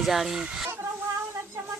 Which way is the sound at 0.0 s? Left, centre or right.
Centre.